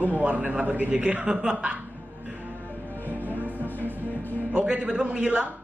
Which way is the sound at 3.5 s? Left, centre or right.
Left.